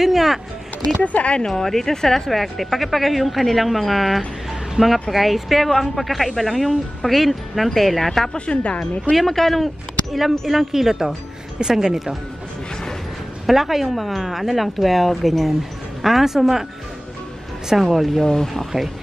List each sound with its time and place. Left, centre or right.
0.0 s speech: centre
1.0 s speech: left
1.5 s speech: centre
4.8 s speech: centre
5.1 s speech: centre
8.3 s speech: left
9.1 s speech: centre
13.5 s speech: centre
17.9 s speech: centre
18.2 s speech: centre